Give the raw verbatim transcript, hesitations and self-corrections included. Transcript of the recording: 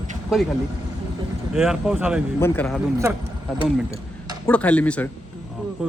कधी खाल्ली? यार, पाऊस आलाय. बंद करा. हा, दोन मिनिट, हा, दोन मिनटं. कुठं खाल्ली मिसळ?